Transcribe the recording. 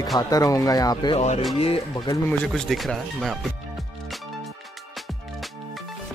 दिखाता रहूँगा यहाँ पे। और ये बगल में मुझे कुछ दिख रहा है, मैं आपको।